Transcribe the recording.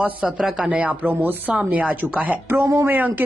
17 का नया प्रोमो सामने आ चुका है। प्रोमो में अंकित।